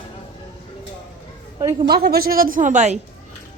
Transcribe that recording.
ওই মাথা পরিষ্কার করতেছে আমার ভাই।